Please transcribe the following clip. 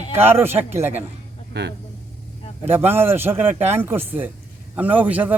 কারো সাক্ষী লাগে না। হ্যাঁ। এটা বাংলাদেশ সরকার একটা আইন করছে, আমরা অফিস।